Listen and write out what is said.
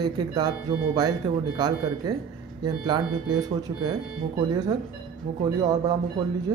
एक एक दांत जो मोबाइल थे वो निकाल करके ये इम्प्लांट भी प्लेस हो चुके हैं। मुँह खोलिए सर, मुँह खोलिए और बड़ा मुँह खोल लीजिए।